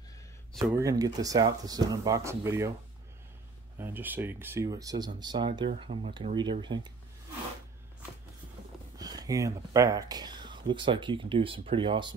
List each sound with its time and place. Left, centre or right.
0.5 s a sound: centre
0.7 s speech: centre
3.7 s speech: centre
8.9 s speech: centre